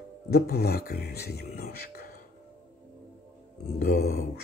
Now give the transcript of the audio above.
Да полакомимся немножко. Да уж.